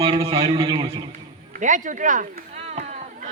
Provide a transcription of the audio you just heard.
സാരി ഉടുക്കൽ മത്സരം. ചുറ്റടാ.